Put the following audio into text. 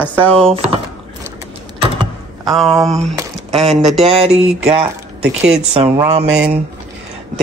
Myself. And the daddy got the kids some ramen.